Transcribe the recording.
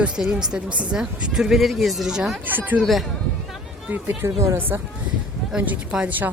Göstereyim istedim size. Şu türbeleri gezdireceğim. Şu türbe. Büyük bir türbe orası. Önceki padişah.